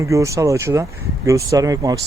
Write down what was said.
Görsel açıdan göstermek maksatlı.